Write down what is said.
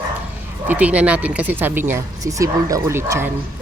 Titingnan natin kasi sabi niya, sisibol daw ulit yan.